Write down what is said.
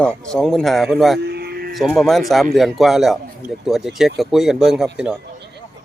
25,000เพิ่นว่า สมประมาณ3 เดือนกว่าแล้วอยากตรวจอยากเช็คก็คุยกันเบิ่งครับพี่น้อง